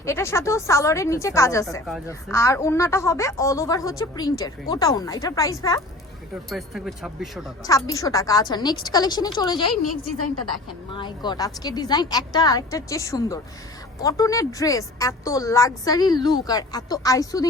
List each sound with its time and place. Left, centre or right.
0.0 s a woman's voice: centre
6.5 s speech: centre
7.6 s a woman's voice: centre
10.9 s a woman's voice: centre